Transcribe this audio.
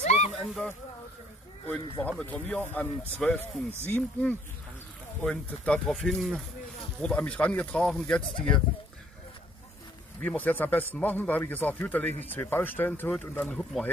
Wochenende und wir haben ein Turnier am 12.07. Und daraufhin wurde an mich herangetragen, jetzt die, wie wir es jetzt am besten machen. Da habe ich gesagt, gut, da lege ich zwei Baustellen tot und dann huppen wir her.